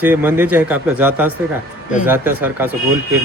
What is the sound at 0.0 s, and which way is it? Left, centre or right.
Speech, centre.